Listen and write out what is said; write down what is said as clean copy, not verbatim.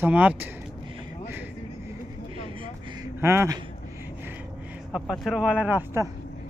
समाप्त। हाँ, अब पत्थरों वाला रास्ता।